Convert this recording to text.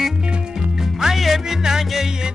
Mayɛ bi na anyɛ yie.